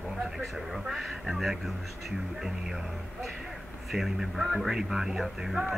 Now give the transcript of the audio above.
Walls and etc. And that goes to any family member or anybody out there.